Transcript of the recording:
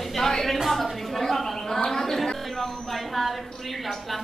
Tenéis que ver el mapa, tenéis que ver el mapa, ¿no? Vais a descubrir las plantas.